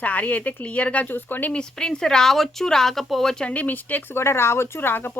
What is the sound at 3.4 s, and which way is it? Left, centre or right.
Speech, left.